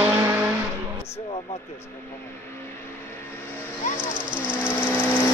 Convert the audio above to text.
Sve ova amaterska komanda.